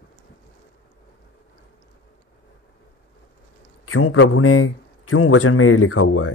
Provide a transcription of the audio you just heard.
क्यों प्रभु ने, क्यों वचन में ये लिखा हुआ है?